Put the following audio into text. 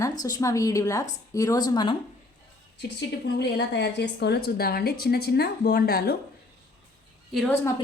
Sushma VED vlogs. ఈరోజు మనం చిట్టి చిట్టి పునుగులు ఎలా తయారు చేసుకోవాలో చూద్దామండి. చిన్న చిన్న బోండాలు. ఈరోజు మా